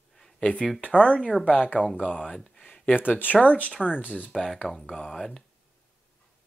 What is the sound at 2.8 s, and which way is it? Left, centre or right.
Speech, left.